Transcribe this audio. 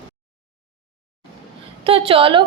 তো চলো।